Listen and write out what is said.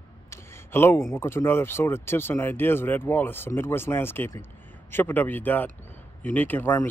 Hello and welcome to another episode of Tips and Ideas with Ed Wallace of Midwest Landscaping, www.uniqueenvironments.